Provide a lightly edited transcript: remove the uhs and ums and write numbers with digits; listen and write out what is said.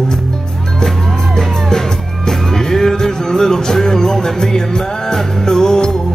Yeah, there's a little trail only me and I know.